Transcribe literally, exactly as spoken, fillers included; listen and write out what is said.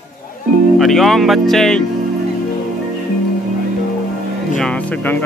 हरिओम बच्चे, यहाँ से गंगा।